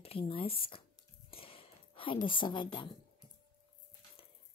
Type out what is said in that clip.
Plinesc. Haideți să vedem.